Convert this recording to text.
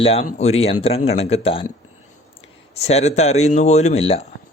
എല്ലാം ഒരു യന്ത്രം കണക്ക് താൻ. ശരത്ത് അറിയുന്നുപോലുമില്ല.